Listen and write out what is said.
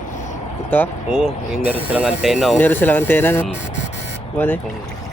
Ito? Oo, yung meron silang antena oh. Meron silang antena, no? Mm. One eh. Oo.